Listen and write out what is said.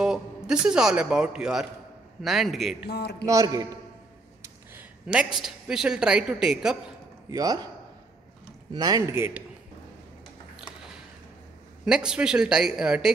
So this is all about your NAND gate, NOR gate. Next, we shall try to take up your NAND gate. Next, we shall take